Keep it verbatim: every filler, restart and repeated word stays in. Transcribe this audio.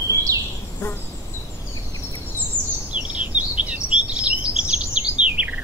(no speech)